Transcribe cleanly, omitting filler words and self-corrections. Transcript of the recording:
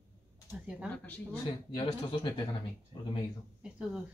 Hacia acá. Una casilla. Sí, y ahora estos dos me pegan a mí, porque me he ido. Estos dos.